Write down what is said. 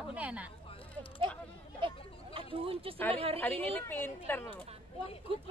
Ini enak. Aduh, Encus hari ini pinter. Wah, good.